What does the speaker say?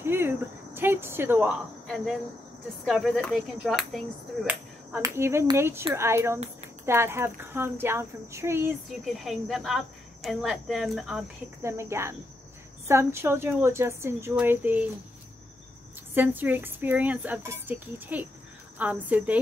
Tube taped to the wall and then discover that they can drop things through it. Even nature items that have come down from trees, you could hang them up and let them pick them again. Some children will just enjoy the sensory experience of the sticky tape. So they